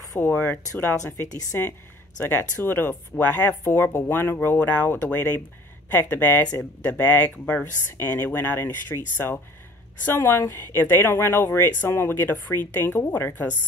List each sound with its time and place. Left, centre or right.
0.2 s speech: left